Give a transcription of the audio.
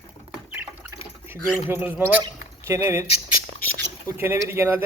Şu görmüş olduğunuz mama kenevir. Bu keneviri genelde